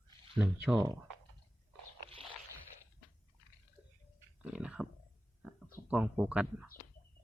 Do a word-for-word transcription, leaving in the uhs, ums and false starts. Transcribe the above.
หนึ่งช่อ นี่นะครับ กล้องโฟกัส